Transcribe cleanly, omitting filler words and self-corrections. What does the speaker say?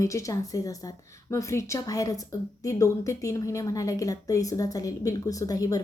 Chances असतात. मग फ्रीजच्या बाहेरच अगदी 2 ते 3 महिने म्हणायला गेलात तरीसुद्धा चालेल, बिलकुलसुद्धा ही बर्फी.